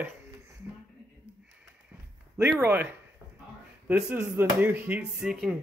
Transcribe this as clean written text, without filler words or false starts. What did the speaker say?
Leroy, this is the new heat-seeking